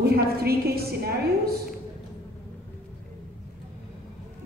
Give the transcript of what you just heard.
We have three case scenarios.